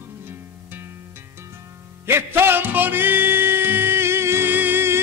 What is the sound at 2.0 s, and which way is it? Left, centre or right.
Music, right.